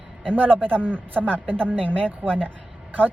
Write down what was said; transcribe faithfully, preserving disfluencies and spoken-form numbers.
ในเมื่อเราไปทำสมัครเป็นตำแหน่งแม่ครัวเนี่ยเขา